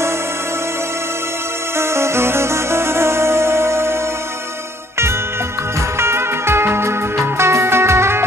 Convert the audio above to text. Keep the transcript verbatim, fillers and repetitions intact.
(no speech)